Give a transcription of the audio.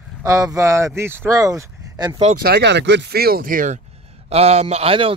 Of these throws. And folks, I got a good field here. I don't.